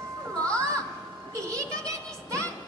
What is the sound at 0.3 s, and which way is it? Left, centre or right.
Music, centre.